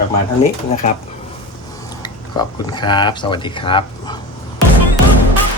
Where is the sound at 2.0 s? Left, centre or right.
Centre.